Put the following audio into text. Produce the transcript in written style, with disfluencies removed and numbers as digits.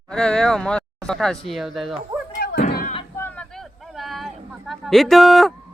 અરે વેવો મસ્ત બેઠા છીએ બધા જો. હિતુ.